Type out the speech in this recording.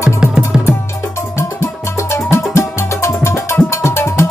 (no speech)